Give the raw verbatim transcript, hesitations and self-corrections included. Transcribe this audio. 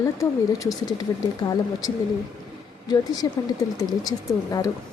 కళ్ళతో మీరు చూసేటటువంటి కాలం వచ్చిందని జ్యోతిష పండితులు తెలియజేస్తూ ఉన్నారు.